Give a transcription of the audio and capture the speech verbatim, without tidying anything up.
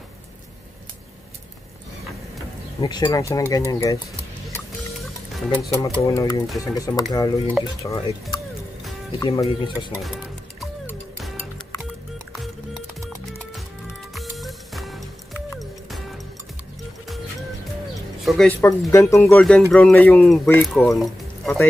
Mix nyo lang siya ng ganyan guys. Hanggang sa matunaw yung cheese, hanggang sa maghalo yung cheese tsaka egg. Ito yung magiging sauce natin. So guys, pag gantong golden brown na yung bacon, patay.